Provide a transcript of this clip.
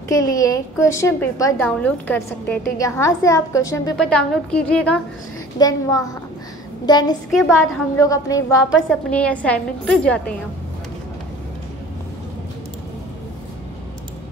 के लिए question paper download कर सकते हैं। तो यहाँ से आप question paper download कीजिएगा। Then इसके बाद हम लोग अपने वापस अपने असाइनमेंट पे जाते हैं।